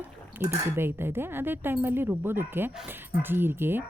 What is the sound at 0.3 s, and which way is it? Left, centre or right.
Speech, right.